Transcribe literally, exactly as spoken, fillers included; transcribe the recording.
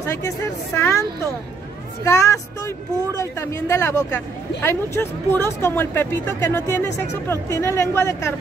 Hay que ser santo, casto y puro, y también de la boca. Hay muchos puros como el Pepito que no tiene sexo, pero tiene lengua de carbón.